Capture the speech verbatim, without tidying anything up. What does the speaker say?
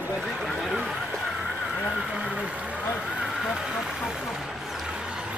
Stopp, stopp, stopp, stopp.